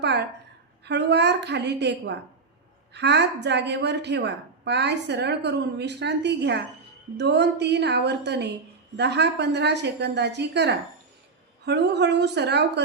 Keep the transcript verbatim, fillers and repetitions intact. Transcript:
कपाळ हळुवार खाली टेकवा. हात जागेवर ठेवा. पाय सरळ करून विश्रांती घ्या. दोन तीन आवर्तने दहा पंधरा सेकंदाची करा. हळूहळू सराव.